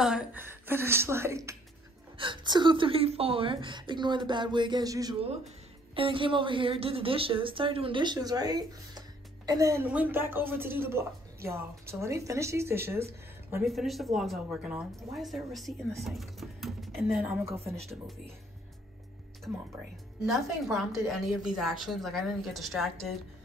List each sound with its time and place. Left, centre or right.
0.0 s a woman's voice: centre
20.2 s speech: centre